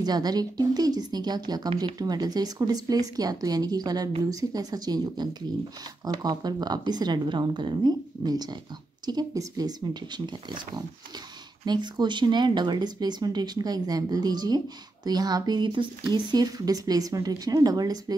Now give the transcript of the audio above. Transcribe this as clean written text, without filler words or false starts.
ज़्यादा रिएक्टिव थी, जिसने क्या किया, कम रिएक्टिव मेटल से इसको डिस्प्लेस किया, तो यानी कि कलर ब्लू से कैसा चेंज हो गया, ग्रीन, और कॉपर वापस red brown colour में मिल जाएगा। ठीक है, डिस्प्लेसमेंट रिएक्शन कहते हैं इसको हम। नेक्स्ट क्वेश्चन है, double displacement reaction का एग्जाम्पल दीजिए। तो यहाँ पे भी तो ये सिर्फ डिस्प्लेसमेंट रिएक्शन है, डबल।